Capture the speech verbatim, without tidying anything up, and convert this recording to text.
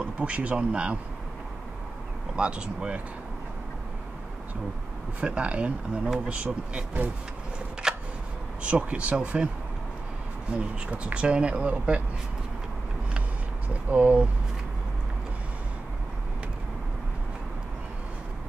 Put the bushes on now, but that doesn't work. So we'll fit that in, and then all of a sudden it will suck itself in. And then you just got to turn it a little bit so it all.